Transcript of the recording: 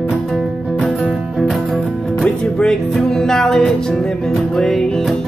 With your breakthrough knowledge and limited ways.